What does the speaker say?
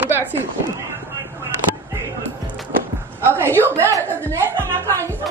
We about to. Okay, you better, because the next time I call you,